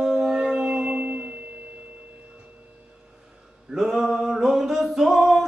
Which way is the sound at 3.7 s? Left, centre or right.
Centre.